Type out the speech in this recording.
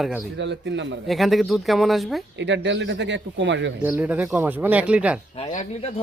গাভী। সিরিয়ালের 3 নাম্বার। এখান থেকে দুধ কেমন আসবে? এটা 1.5 লিটার থেকে একটু কম আসবে ভাই। 1.5 লিটার থেকে কম আসবে, মানে 1 লিটার। হ্যাঁ, 1 লিটার।